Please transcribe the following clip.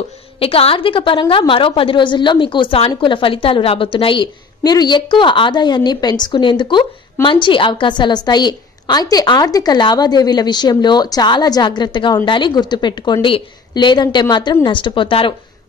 ఇక ఆర్థిక పరంగా మరో 10 రోజుల్లో మీకు సానుకూల ఫలితాలు రాబోతున్నాయి. మీరు ఎక్కువ ఆదాయాన్ని పెంచుకునేందుకు మంచి అవకాశాలు వస్తాయి. అయితే ఆర్థిక లావాదేవీల విషయంలో చాలా జాగ్రత్తగా ఉండాలి, గుర్తుపెట్టుకోండి. లేదంటే మాత్రం నష్టపోతారు.